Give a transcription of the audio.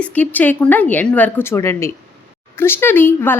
Skip చేయకుండా end వరకు చూడండి. కృష్ణని వాళ్ళ